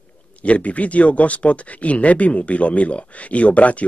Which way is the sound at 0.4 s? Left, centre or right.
Left.